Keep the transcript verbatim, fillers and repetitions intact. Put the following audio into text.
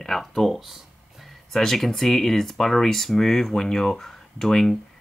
Outdoors. So as you can see, it is buttery smooth when you're doing.